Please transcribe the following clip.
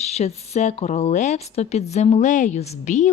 Що це королевство під землею з